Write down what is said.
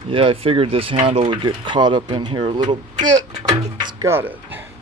Yeah, I figured this handle would get caught up in here a little bit. It's got it.